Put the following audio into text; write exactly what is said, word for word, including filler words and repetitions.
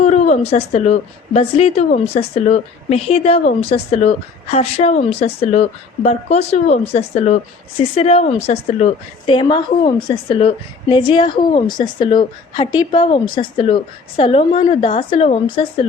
వంశస్థులు, బజ్లీతు వంశస్థులు, మెహీదా వంశస్థులు, హర్ష వంశస్థులు, బర్కోసు వంశస్థులు, సిసెరా వంశస్థులు, తేమాహు వంశస్థులు, నెజియాహు వంశస్థులు, హటీపా వంశస్థులు, సొలొమోను దాసుల వంశస్థులు.